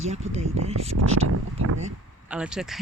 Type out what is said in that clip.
Ja podejdę, spuszczę mu oponę. Ale czekaj.